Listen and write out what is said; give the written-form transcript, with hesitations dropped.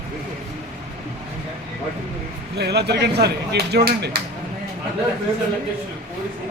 ఇలా తిరగండి సార్, ఇటు చూడండి.